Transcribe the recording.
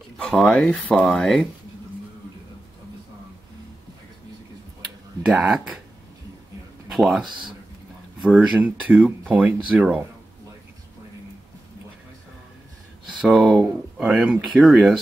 PiFi DAC Plus version 2.0. So I am curious